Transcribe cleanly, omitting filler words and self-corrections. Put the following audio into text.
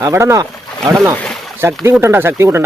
അവിടെന്നോ അവിടെന്നോ, ശക്തി കൂട്ടണ്ട, ശക്തി കൂട്ടണ്ട.